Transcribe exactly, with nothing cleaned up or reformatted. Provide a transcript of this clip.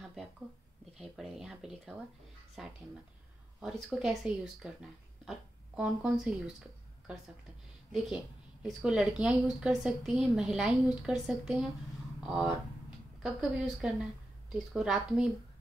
यहाँ पे आपको दिखाई पड़ेगा, यहाँ पे लिखा हुआ साठ एम एल। और इसको कैसे यूज़ करना है और कौन कौन से यूज़ कर सकते हैं। देखिए, इसको लड़कियाँ यूज़ कर सकती हैं, महिलाएं यूज़ कर सकते हैं। और कब कब यूज़ करना है तो इसको रात में।